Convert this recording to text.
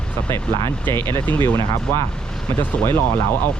สเต็ปร้าน JS Racing Wheel นะครับว่ามันจะสวยหล่อเหลาเอา